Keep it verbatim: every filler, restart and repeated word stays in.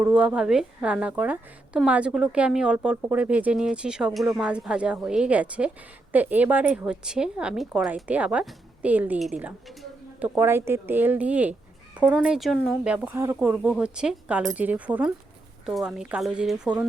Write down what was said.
ঘরোয়াভাবে রান্না করা। তো মাছগুলোকে আমি অল্প অল্প করে ভেজে নিয়েছি, সবগুলো মাছ ভাজা হয়ে গেছে। তো এবারে হচ্ছে আমি কড়াইতে আবার তেল দিয়ে দিলাম। তো কড়াইতে তেল দিয়ে ফোড়নের জন্য ব্যবহার করব হচ্ছে কালো জিরে ফোড়ন। তো আমি কালো জিরে ফোড়ন।